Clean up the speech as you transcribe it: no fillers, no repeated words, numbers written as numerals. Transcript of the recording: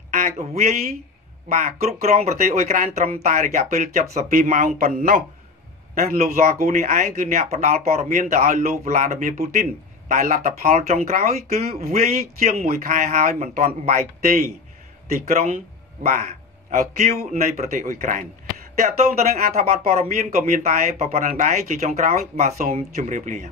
អាចវាយបាទគ្រប់គ្រងប្រទេសអ៊ុយក្រែនត្រឹមតែរយៈពេល72ម៉ោងប៉ុណ្ណោះណា។ លោកហ្សគូនេះឯងគឺអ្នកផ្ដល់ព័ត៌មានទៅឲ្យលោកវ្លាឌីមៀពូទីន តែលទ្ធផលចុងក្រោយគឺវាយជាងមួយខែហើយមិនទាន់បែកទេទីក្រុងបាទគៀវនៃប្រទេសអ៊ុយក្រែន។ តកតងទៅនឹងអត្ថបទព័ត៌មានក៏មានតែប៉ុណ្ណឹងដែរ។ ជាចុងក្រោយបាទសូមជម្រាបលា។